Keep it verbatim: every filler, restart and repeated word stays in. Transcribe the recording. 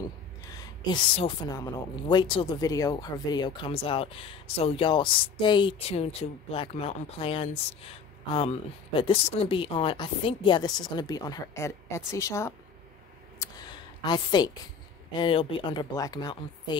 Is so phenomenal. Wait till the video, her video comes out. So y'all stay tuned to Black Mountain Plans. Um, but this is gonna be on, I think, yeah, this is gonna be on her Etsy shop, I think. And it'll be under Black Mountain Faith.